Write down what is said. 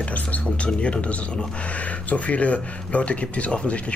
Dass das funktioniert und dass es auch noch so viele Leute gibt, die es offensichtlich